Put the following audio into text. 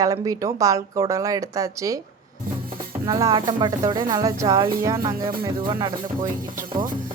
கிளம்பிட்டோம். பால் குடம்லாம் எடுத்தாச்சு. நல்லா ஆட்டம் பாட்டத்தோட நல்லா ஜாலியாக நாங்கள் மெதுவாக நடந்து போய்கிட்டு இருக்கோம்.